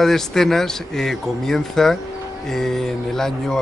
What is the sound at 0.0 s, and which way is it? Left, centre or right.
Speech, centre.